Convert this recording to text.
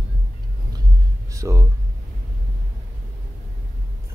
So.